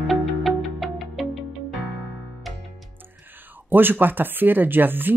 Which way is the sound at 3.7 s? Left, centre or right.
Right.